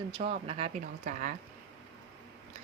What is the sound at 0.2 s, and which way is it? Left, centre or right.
Speech, right.